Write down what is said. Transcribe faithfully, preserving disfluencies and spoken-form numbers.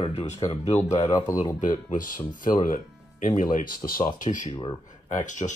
To do is kind of build that up a little bit with some filler that emulates the soft tissue or acts just